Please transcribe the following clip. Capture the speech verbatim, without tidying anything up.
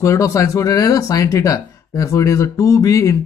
Square root of sine square theta is sine theta. Therefore it is a two b.